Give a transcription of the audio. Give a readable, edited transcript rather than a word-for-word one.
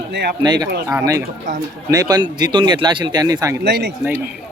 नाही का? हा, नाही का? नाही, पण जिथून घेतला असेल त्यांनी सांगितलं. नाही, नाही. नाही का?